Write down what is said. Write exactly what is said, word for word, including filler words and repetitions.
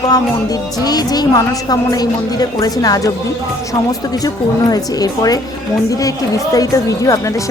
পাওয়া মন্দির, যে যেই মনস্কামনা এই মন্দিরে করেছেন আজ অবধি সমস্ত কিছু পূর্ণ হয়েছে। এরপরে মন্দিরের একটি বিস্তারিত ভিডিও আপনাদের।